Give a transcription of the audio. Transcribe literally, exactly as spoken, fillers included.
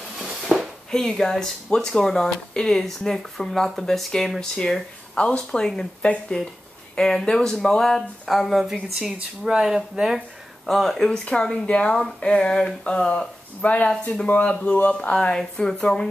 Hey you guys, what's going on? It is Nick from Not The Best Gamers here. I was playing Infected, and there was a Moab. I don't know if you can see, it's right up there. Uh, it was counting down, and uh, right after the Moab blew up, I threw a throwing